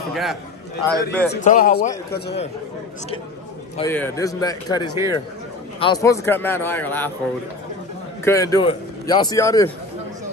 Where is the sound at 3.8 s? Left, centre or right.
Centre.